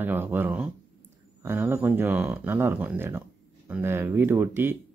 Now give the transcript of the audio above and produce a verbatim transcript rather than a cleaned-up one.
வரும். அதனால் கொஞ்சம் நல்லாயிருக்கும் இந்த இடம். அந்த வீடு ஒட்டி.